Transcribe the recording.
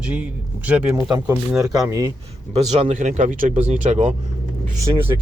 Grzebie mu tam kombinerkami, bez żadnych rękawiczek, bez niczego. Przyniósł.